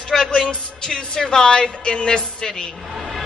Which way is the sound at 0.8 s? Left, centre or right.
Left.